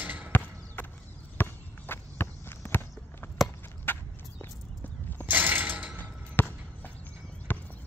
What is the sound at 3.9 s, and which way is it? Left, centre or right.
Walk, left.